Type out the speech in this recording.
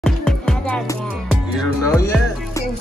I don't know. You don't know yet?